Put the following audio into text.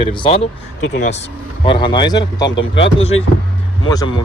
Ззаду. Тут у нас органайзер, там домкрат лежить. Можемо.